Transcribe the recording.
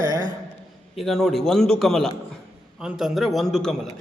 ಈಗ ನೋಡಿ, ಒಂದು ಕಮಲ ಅಂತಂದರೆ ಒಂದು ಕಮಲ.